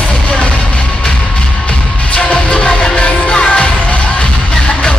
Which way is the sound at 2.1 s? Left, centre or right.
Left.